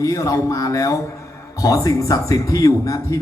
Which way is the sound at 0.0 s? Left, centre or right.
Left.